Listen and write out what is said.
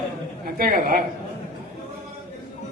అంతే కదా.